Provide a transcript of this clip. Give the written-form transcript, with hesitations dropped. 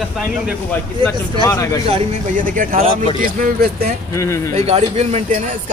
Shining देखो भाई कितना चमचमा रहा है गाड़ी में भैया। देखिए 18 हम लोग 30 में भी बेचते हैं भाई, गाड़ी बिल मेंटेन है।